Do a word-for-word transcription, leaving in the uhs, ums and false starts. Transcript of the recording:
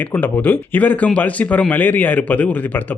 மேற்கொண்ட போது இவருக்கும் பல்சிபரம் மலேரியா இருப்பது உறுதிப்படுத்தப்பட்டது.